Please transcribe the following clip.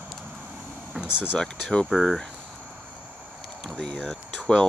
This is October the 12th.